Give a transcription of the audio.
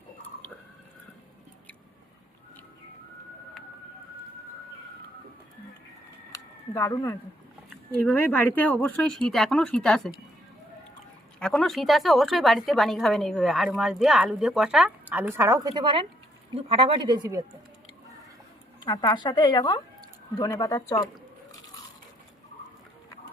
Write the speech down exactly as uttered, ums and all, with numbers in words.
দারুণ হয়েছে। এইভাবে বাড়িতে অবশ্যই শীত, এখনও শীত আছে, এখনও শীত আছে, অবশ্যই বাড়িতে বানিয়ে খাবেন এইভাবে। আড় মাছ দিয়ে আলু দিয়ে কষা, আলু ছাড়াও খেতে পারেন, কিন্তু ফাটাফাটি রেসিপি একটা। আর তার সাথে এরকম ধনে পাতার চপ।